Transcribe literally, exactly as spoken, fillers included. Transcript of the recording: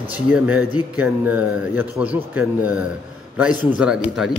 أيام هذه كان il y a trois jours كان رئيس الوزراء الإيطالي.